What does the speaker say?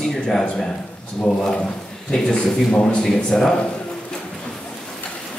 Senior Jazz Band. So we'll take just a few moments to get set up.